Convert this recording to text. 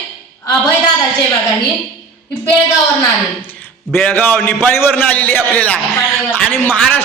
अभय दादाचे बघा, ही ही बेळगाववरून आली. बेळगाव निपाणीवरून आलेली आहे आपल्याला. निपाणीवर. आणि महाराष्ट्र.